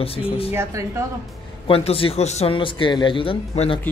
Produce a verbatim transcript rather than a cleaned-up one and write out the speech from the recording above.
Los hijos. Y ya traen todo. ¿Cuántos hijos son los que le ayudan? Bueno, aquí.